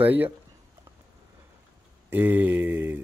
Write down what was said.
Et